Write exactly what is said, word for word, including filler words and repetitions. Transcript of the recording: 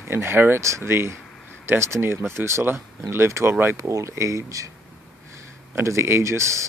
Inherit the destiny of Methuselah and live to a ripe old age under the aegis.